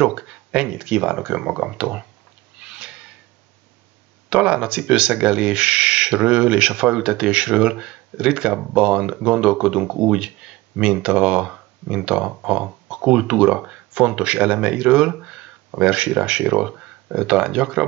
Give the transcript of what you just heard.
Ennyit kívánok önmagamtól. Talán a cipőszegelésről és a faültetésről ritkábban gondolkodunk úgy, mint a kultúra fontos elemeiről, a versíráséról talán gyakrabban.